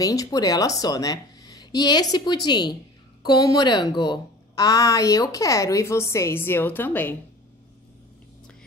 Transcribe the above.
Vende por ela só, né? E esse pudim com morango? Ah, eu quero. E vocês? Eu também.